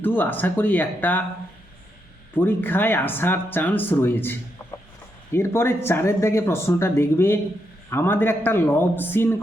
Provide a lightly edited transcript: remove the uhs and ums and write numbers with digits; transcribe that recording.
আশা করি একটা পরীক্ষায় আসার চান্স রয়েছে। এরপরে চারের দাগে প্রশ্নটা দেখবে, আমাদের একটা লব সিন।